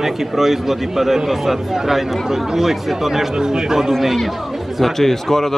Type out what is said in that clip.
Neki proizvodi pa da je to sad trajna proizvod, uvek se to nešto u hodu menja. Znači, skoro da